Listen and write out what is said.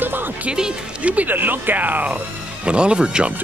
Come on, kitty. You be the lookout. When Oliver jumped